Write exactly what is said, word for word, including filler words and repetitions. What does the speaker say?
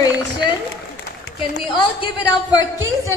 Can we all give it up for Kings and